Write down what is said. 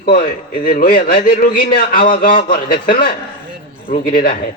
কয়, এই যে লইয়া যায় যে রুগী না আওয়া যাওয়া করে, দেখছেন না, রুগীরে রাখে।